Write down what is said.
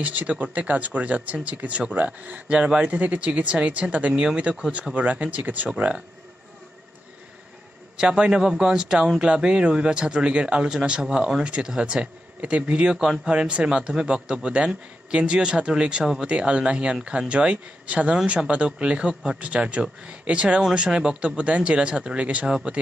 নিশ্চিত করতে কাজ করে যাচ্ছেন চিকিৎসকরা। যারা বাড়িতে থেকে চিকিৎসা নিচ্ছেন তাদের নিয়মিত খোঁজখবর রাখেন চিকিৎসকরা। চাঁপাইনবাবগঞ্জ টাউন ক্লাবে রবিবার ছাত্রলীগের আলোচনা সভা অনুষ্ঠিত হয়েছে। এতে ভিডিও কনফারেন্সের মাধ্যমে বক্তব্য দেন কেন্দ্রীয় ছাত্রলীগ সভাপতি আল নাহিয়ান খান জয়, সাধারণ সম্পাদক লেখক ভট্টাচার্য। এছাড়া অনুষ্ঠানে বক্তব্য দেন জেলা ছাত্রলীগের সভাপতি।